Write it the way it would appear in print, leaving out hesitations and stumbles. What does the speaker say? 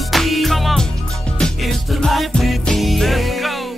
Come on. It's the Life with VA. Let's go.